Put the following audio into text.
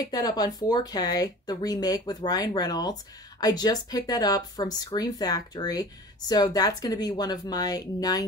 Picked that up on 4K, the remake with Ryan Reynolds. I just picked that up from Scream Factory. So that's going to be one of my